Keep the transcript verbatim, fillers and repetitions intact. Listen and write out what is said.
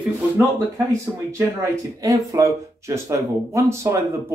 If it was not the case and we generated airflow just over one side of the